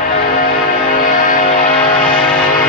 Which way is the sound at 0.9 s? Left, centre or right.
Left.